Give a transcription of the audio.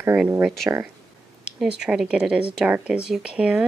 And richer. Just try to get it as dark as you can.